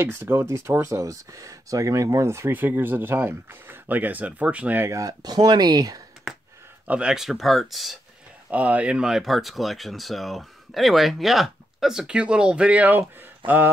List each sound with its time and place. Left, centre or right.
0.0 s speech: right
2.5 s speech: right
4.8 s speech: right
6.9 s speech: centre
8.5 s speech: centre